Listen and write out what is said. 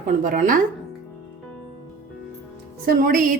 ಬರೋಣ. ಸೊ ನೋಡಿ, ಈ